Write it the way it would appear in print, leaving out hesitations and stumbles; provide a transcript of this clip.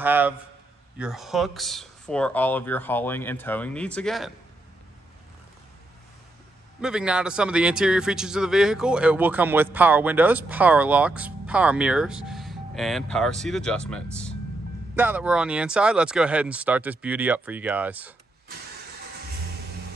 Have your hooks for all of your hauling and towing needs again. Moving now to some of the interior features of the vehicle, it will come with power windows, power locks, power mirrors, and power seat adjustments. Now that we're on the inside, let's go ahead and start this beauty up for you guys.